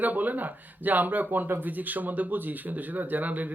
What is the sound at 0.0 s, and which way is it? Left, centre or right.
Speech, right.